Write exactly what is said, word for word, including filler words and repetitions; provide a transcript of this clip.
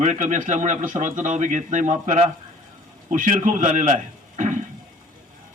वेळ कमी असल्यामुळे आपलं सर्वांचं नाव मी घेत नाही, माफ करा, उशीर खूप झालेला आहे.